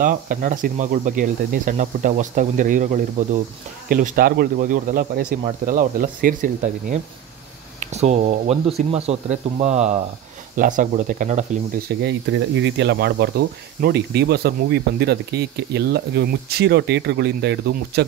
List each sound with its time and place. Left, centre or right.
0.0 s speech: right
12.0 s speech: right